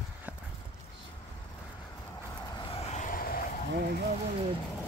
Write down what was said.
Ja, där var det.